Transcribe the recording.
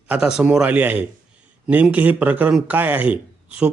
आता समोर आली आहे. नेमके हे प्रकरण काय आहे?